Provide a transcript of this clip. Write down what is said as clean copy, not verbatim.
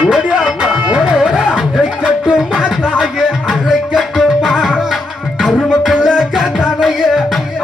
ஓடியா அழைக்கட்டுமா தாயே அழைக்கட்டுமா அரும பிள்ளை கதானையே.